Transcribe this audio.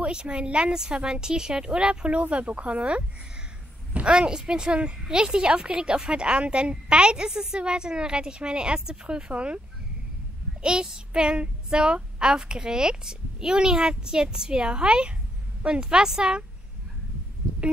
Wo ich mein Landesverband T-Shirt oder Pullover bekomme. Und ich bin schon richtig aufgeregt auf heute Abend, denn bald ist es soweit und dann reite ich meine erste Prüfung. Ich bin so aufgeregt. Juni hat jetzt wieder Heu und Wasser.